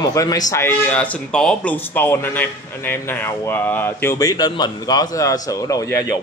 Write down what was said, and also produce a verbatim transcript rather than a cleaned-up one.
Một cái máy xay sinh tố Bluestone anh em. Anh em nào chưa biết đến mình có sửa đồ gia dụng.